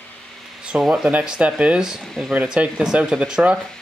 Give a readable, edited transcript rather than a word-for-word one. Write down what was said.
So what the next step is, is we're going to take this out to the truck.